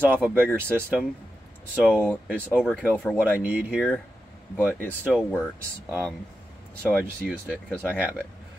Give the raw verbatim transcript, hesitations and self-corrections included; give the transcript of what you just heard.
It's off a bigger system, so it's overkill for what I need here, but it still works. Um, so I just used it because I have it.